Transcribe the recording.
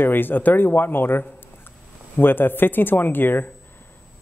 Series, a 30-watt motor with a 15-to-1 gear.